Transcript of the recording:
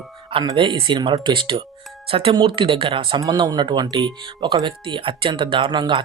అన్నదే ఈ సినిమాలో ట్విస్ట్. సత్యమూర్తి దగ్గర సంబంధం ఉన్నటువంటి ఒక వ్యక్తి అత్యంత దారుణంగా